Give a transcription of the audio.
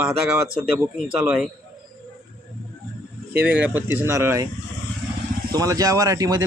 भादा गावात सध्या बुकिंग चालू आहे. हे वेगळ्या पद्धतीचं नारळ आहे. तुम्हाला ज्या व्हरायटीमध्ये.